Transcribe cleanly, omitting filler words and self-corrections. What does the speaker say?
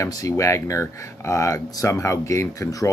MC Wagner somehow gained control.